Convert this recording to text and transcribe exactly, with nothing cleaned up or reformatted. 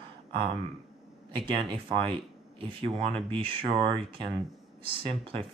Um, again, if I if you want to be sure, you can simplify.